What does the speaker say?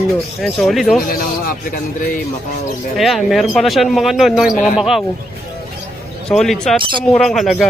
Ayan, solid oh. Nila ng African Grey, Macau. Meron. Ayan, meron pala siya ng mga nun, no, yung mga Macau. Solid sa murang halaga.